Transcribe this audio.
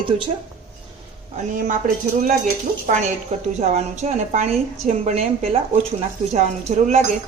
લીધું છે અને એમાં આપણે જરૂર લાગે એટલું પાણી એડ કરતું જવાનું છે અને પાણી જેમ બને એમ પહેલાં ઓછું નાખતું જવાનું, જરૂર લાગે.